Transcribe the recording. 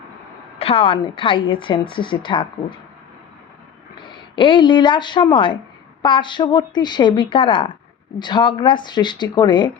খাইয়েছেন শ্রী শ্রী ঠাকুর। এই লীলার সময় পার্শ্ববর্তী সেবিকারা ঝগড়া সৃষ্টি করে।